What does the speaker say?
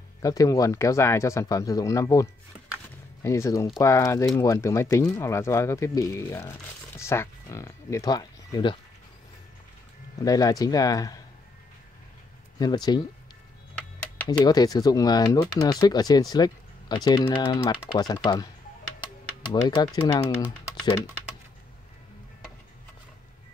Cấp thêm nguồn kéo dài cho sản phẩm sử dụng 5V. Anh chị sử dụng qua dây nguồn từ máy tính hoặc là do các thiết bị sạc điện thoại đều được. Đây là chính là nhân vật chính. Anh chị có thể sử dụng nút switch ở trên select ở trên mặt của sản phẩm với các chức năng chuyển.